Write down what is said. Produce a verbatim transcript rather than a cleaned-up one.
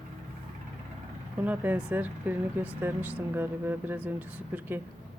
Buna benzer birini göstermiştim galiba biraz önce, süpürge.